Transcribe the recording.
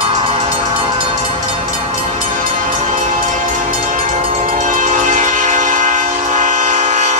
(no speech)